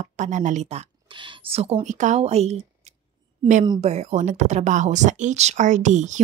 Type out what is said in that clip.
Pananalita. So kung ikaw ay member o nagtatrabaho sa HRD,